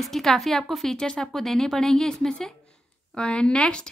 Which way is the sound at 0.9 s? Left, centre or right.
Centre.